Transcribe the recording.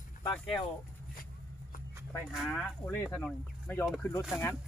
ป้าแก้ว ไปหาโอเล่ซะหน่อย ไม่ยอมขึ้นรถซะงั้น